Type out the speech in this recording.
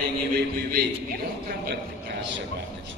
Ïa ngi iwei pa iwei ngi donkam ban pyrta shaphang.